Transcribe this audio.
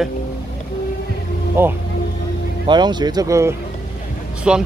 哦，白龙雪这个双。